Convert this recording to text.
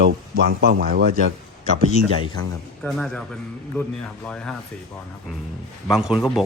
เราวางเป้าหมายว่าจะกลับไปยิ่งใหญ่อีกครั้งครับ ก็น่าจะเป็นรุ่นนี้ครับ154ปอนด์ครับ บางคนก็บอก